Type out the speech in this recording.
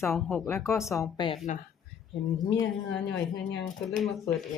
26 แล้วก็ 28 นะ เห็นเมียเหงื่อย้อยเหงื่อยังก็เลยมาเปิดแอร์